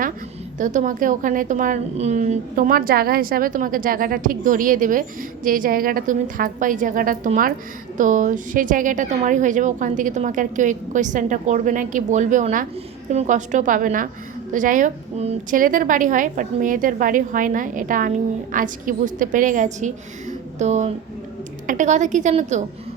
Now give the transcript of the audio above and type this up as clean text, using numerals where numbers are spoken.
তো তোমাকে ওখানে তোমার তোমার জায়গা হিসাবে তোমাকে জায়গাটা ঠিক ধরিয়ে দেবে যে এই জায়গাটা তুমি থাকবা, এই জায়গাটা তোমার। তো সেই জায়গাটা তোমারই হয়ে যাবে। ওখান থেকে তোমাকে আর কেউ এই কোয়েশ্চেনটা করবে না কি বলবেও না, তুমি কষ্টও পাবে না। তো যাই হোক, ছেলেদের বাড়ি হয় বাট মেয়েদের বাড়ি হয় না, এটা আমি আজকে বুঝতে পেরে গেছি। তো একটা কথা কি জানো তো?